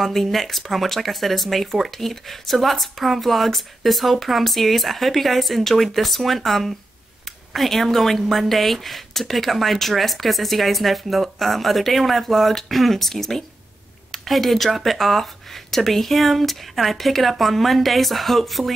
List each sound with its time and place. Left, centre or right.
0.0 s speech: centre